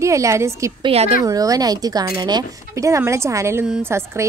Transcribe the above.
എല്ലാവരും സ്കിപ്പ് ചെയ്യാതെ മുഴുവനായിട്ട് കാണണേ. പിന്നെ നമ്മളെ ചാനലൊന്ന് സബ്സ്ക്രൈബ്.